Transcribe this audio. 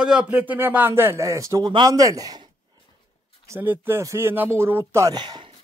Upp lite mer mandel, det är stor mandel. Sen lite fina morotar.